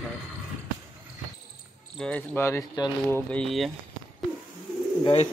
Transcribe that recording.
Guys बारिश चालू हो गई है। गाइस।